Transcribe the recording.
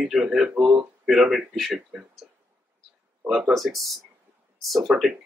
जो है वो पिरामिड की शेप में होता है। हमारे पास एक स्फटिक।